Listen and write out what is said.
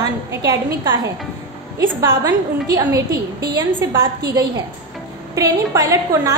Academy का है। इस बाबत उनकी अमेठी डीएम से बात की गई है। ट्रेनिंग पायलट को।